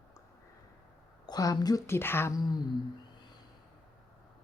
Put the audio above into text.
ความยุติธรรม